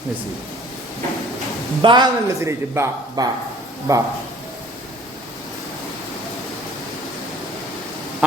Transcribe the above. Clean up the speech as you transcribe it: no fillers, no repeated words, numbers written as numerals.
നസീബ്. ബ എന്നുള്ള സ്ലേറ്റ്, ബ ബ ബ.